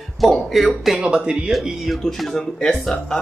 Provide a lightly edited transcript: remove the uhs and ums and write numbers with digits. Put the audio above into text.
Bom, eu tenho a bateria e eu estou utilizando essa.